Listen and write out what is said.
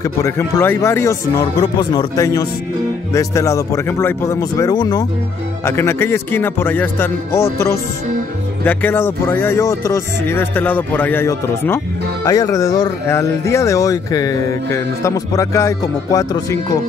Que por ejemplo hay varios grupos norteños de este lado. Por ejemplo, ahí podemos ver uno. Acá en aquella esquina por allá están otros. De aquel lado por allá hay otros y de este lado por allá hay otros, ¿no? Hay alrededor, al día de hoy que estamos por acá, hay como 4 o 5.